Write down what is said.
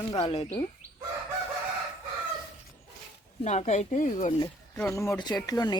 కాలేదు నాకైతే. ఇగోండి 2-3 చెట్లు ఉన్నాయి.